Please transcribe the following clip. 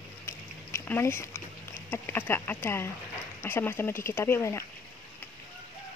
Manis, agak ada asam-asam dikit tapi enak.